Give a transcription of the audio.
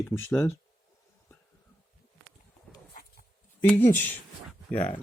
Çekmişler. İlginç yani.